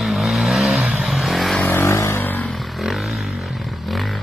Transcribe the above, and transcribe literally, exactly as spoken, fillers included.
(no speech)